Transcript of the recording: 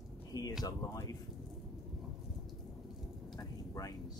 He is alive and he reigns.